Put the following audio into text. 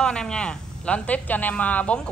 Anh em nha, lên tiếp cho anh em 4 cục.